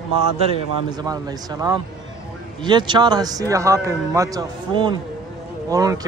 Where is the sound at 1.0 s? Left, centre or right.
Centre.